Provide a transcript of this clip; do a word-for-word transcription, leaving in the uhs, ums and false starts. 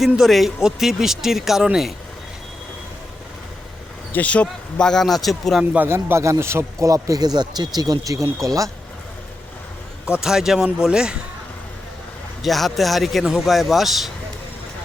দিন ধরেই অতিবৃষ্টির কারণে যেসব বাগান আছে, পুরান বাগান, বাগানে সব কলা পেকে যাচ্ছে, চিকন চিকন কলা। কথায় যেমন বলে যে হাতে হারিকেন হোগায় বাস।